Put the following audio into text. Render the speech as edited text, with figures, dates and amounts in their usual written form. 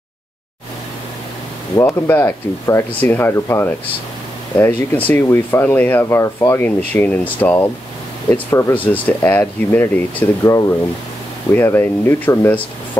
Welcome back to Practicing Hydroponics. As you can see, we finally have our fogging machine installed. Its purpose is to add humidity to the grow room. We have a NutriMist